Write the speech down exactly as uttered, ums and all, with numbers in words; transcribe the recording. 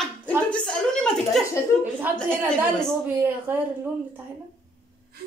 انتوا بتسالوني ما تكتبوا. لا، بتحط هنا ده اللي اكتبي بس. هو بيغير اللون بتاع هنا.